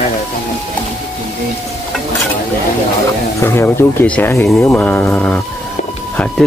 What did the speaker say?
Theo mấy chú chia sẻ thì nếu mà thời tiết.